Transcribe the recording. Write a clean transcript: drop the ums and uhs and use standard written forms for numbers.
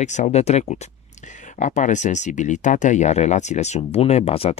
Sau de trecut. Apare sensibilitatea, iar relațiile sunt bune, bazate.